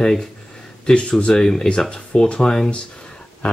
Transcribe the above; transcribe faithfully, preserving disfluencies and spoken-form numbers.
Digital zoom is up to four times.